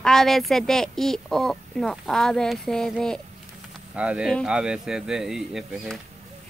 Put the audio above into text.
A, B, C, D, I, O, no, A, B, C, D. A, D, A, B, C, D, I, F, G.